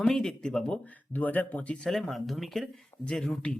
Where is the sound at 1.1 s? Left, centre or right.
Left.